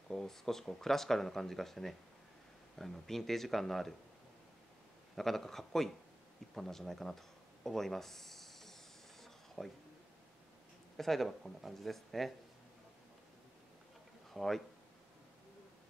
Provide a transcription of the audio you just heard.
こう少しこうクラシカルな感じがしてね、ヴィンテージ感のある、なかなかかっこいい一本なんじゃないかなと思います。はい。サイドバックこんな感じですね。はい。